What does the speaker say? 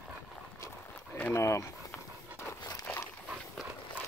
And